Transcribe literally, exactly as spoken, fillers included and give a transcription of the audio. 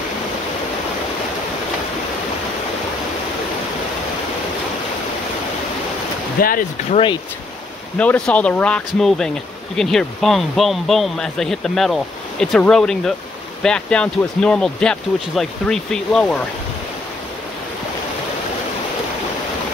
That is great. Notice all the rocks moving. You can hear boom, boom, boom as they hit the metal. It's eroding the back down to its normal depth, which is like three feet lower.